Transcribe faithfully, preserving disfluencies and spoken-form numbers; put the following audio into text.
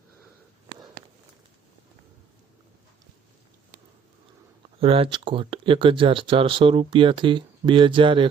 રાજકોટ એક હજાર ચારસો રૂપિયાથી બે હજાર.